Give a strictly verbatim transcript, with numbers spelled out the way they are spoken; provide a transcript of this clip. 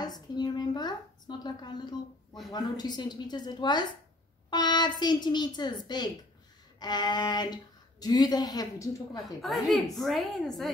Can you remember? It's not like our little, what, one or two centimeters. It was five centimeters big. And do they have, we didn't talk about their Oh, their brains. Brains.